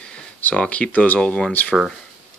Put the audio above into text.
So I'll keep those old ones for